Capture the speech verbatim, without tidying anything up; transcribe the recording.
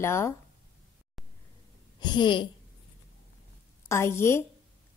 ला हे। आइए।